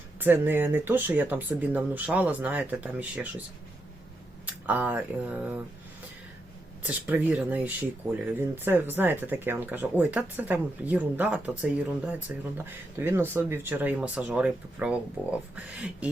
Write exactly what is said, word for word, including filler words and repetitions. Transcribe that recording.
Це не, не то, що я там собі навнушала, знаєте, там іще щось. А е, це ж перевірено ще й Колею. Він це, знаєте, таке, він каже: "Ой, та це там ерунда, то це ерунда, це ерунда". То він на собі вчора і масажери попробував.